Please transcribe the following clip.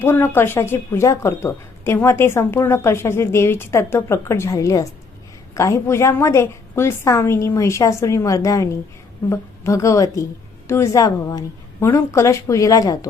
संपूर्ण कलशाची पूजा करतो तेव्हा ते संपूर्ण कलशातील देवीचे तत्व प्रकट झालेले असते. काही पूजांमध्ये कुलस्वामिनी, महिषासुरी मर्दानी, भगवती, तुळजाभवानी म्हणून कलश पूजेला जातो.